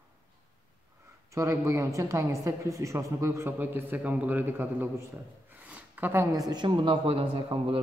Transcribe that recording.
Chorak bo'lgani uchun tangensda plyus ishorasini qo'yib hisoblab ketsak ham bo'lar edi, qadrli o'quvchilar. Kotangens uchun bundan foydalansak ham bo'lar.